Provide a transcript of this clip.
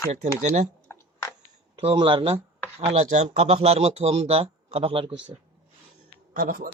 Tertemizene tohumlarını alacağım. Kabaklarımın tohumunu da, kabakları göster. Kabaklar.